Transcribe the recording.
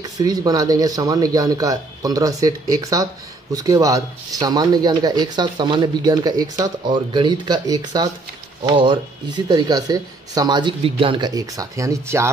Series बना देंगे सामान्य ज्ञान का 15 सेट एक साथ, उसके बाद सामान्य ज्ञान का एक साथ, सामान्य विज्ञान का एक साथ और गणित का एक साथ, और इसी तरीका से सामाजिक विज्ञान का एक साथ, यानी चार।